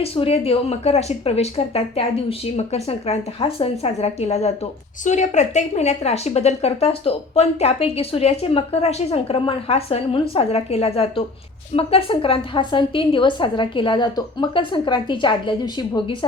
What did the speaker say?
सूर्यदेव मकर राशीत प्रवेश करतात त्या दिवशी मकर संक्रांत हा सण साजरा केला जातो. सूर्य प्रत्येक महिन्यात राशी बदल करत असतो, पण त्यापैकी सूर्याचे मकर राशी संक्रमण हा सण म्हणून साजरा केला जातो. मकर संक्रांत हा सण 3 दिवस साजरा केला जातो. मकर संक्रांतीच्या आदल्या दिवशी भोगी.